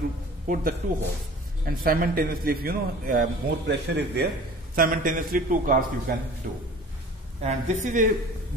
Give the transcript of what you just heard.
To put the two holes, and simultaneously, if you know more pressure is there, simultaneously two casts you can do. And this is a